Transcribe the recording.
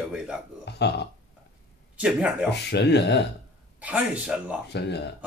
魏大哥，见面聊，神人，太神了，神人。